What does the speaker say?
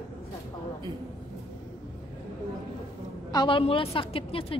Awal mula sakitnya.